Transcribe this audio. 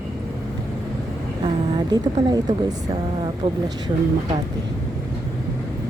Dito pala ito guys sa Poblacion, Makati.